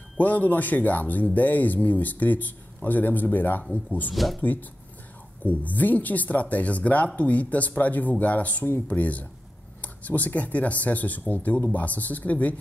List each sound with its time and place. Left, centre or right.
0.2 s speech: left
4.1 s speech: centre
4.4 s speech: left